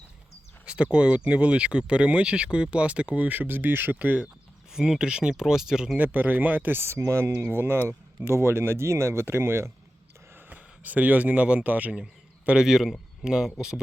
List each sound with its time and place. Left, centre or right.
0.6 s speech: right
3.9 s speech: right
4.7 s speech: centre
6.0 s speech: right
6.9 s speech: right
7.4 s speech: right
7.9 s speech: right
9.2 s speech: right
10.5 s speech: right
12.6 s speech: centre